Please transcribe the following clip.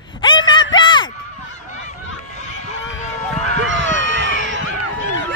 Aim at back!